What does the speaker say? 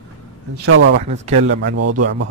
إن شاء الله راح نتكلم عن موضوع مهم.